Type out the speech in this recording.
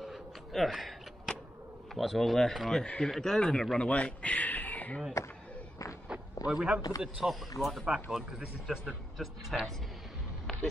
Might as well yeah, give it a go then. I'm going to run away. Right. Well, we haven't put the top, like the back on, because this is just a test.